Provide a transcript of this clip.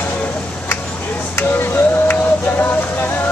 It's the love that I found.